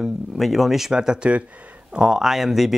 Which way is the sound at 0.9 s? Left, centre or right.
Centre.